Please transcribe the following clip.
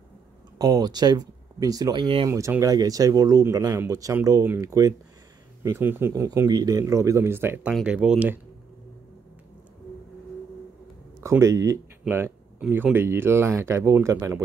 Ồ, trade, mình xin lỗi anh em, ở trong cái trade volume đó là 100 đô, mình quên. Mình không không không, không nghĩ đến. Rồi bây giờ mình sẽ tăng cái vol lên. Không để ý. Đấy, mình không để ý là cái vol cần phải là.